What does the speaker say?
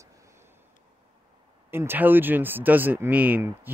Intelligence doesn't mean